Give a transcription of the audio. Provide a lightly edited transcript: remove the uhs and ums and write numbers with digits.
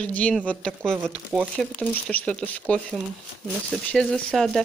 Один вот такой вот кофе, потому что что-то с кофе у нас вообще засада.